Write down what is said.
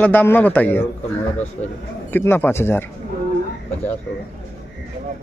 दाम ना बताइए। कम होगा बस वही। कितना? 5,000? 50 होगा।